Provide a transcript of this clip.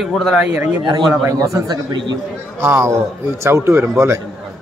കൂടുതലായി ഇറങ്ങി പോകുമ്പോൾ ഭയങ്കര മസിൽസ് ഒക്കെ പിടിക്കും. ആ ഓ, ഈ ചവിട്ട് വരുമ്പോ അല്ലേ?